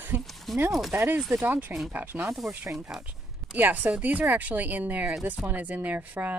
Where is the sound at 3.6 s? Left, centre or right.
Right.